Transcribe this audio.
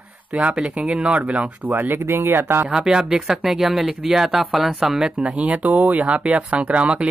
तो यहाँ पे लिखेंगे not belongs to R लिख देंगे। अतः यहाँ पे आप देख सकते हैं कि हमने लिख दिया अतः फलन सममित नहीं है। तो यहाँ पे आप संक्रामक ले।